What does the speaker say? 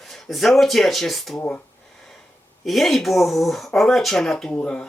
За отечество. Ей-богу, овеча натура.